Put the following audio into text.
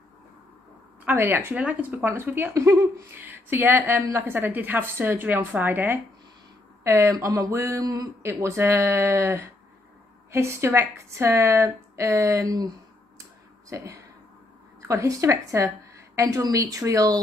I really actually like it, to be quite honest with you. So yeah, like I said, I did have surgery on Friday. On my womb. It was a hysterectomy, it's called hysterectomy endometrial.